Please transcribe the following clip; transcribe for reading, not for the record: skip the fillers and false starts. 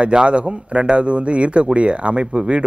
ஜாதகம், ரெண்டாவது வந்து இருக்கக்கூடிய அமைப்பு, வீடு.